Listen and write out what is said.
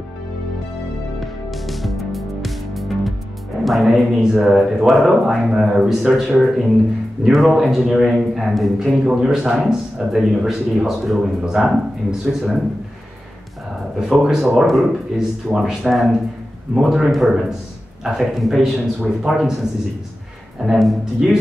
My name is Eduardo. I'm a researcher in neural engineering and in clinical neuroscience at the University Hospital in Lausanne, in Switzerland. The focus of our group is to understand motor impairments affecting patients with Parkinson's disease, and then to use